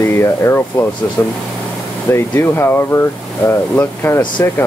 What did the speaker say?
The Aeroflow system. They do, however, look kind of sick